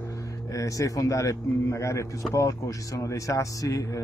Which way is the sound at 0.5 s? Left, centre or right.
Left.